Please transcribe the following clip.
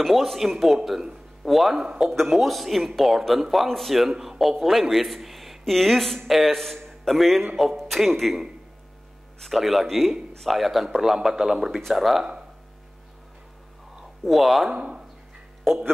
One of the most important function of language is as a mean of thinking. Sekali lagi, saya akan perlambat dalam berbicara. One of the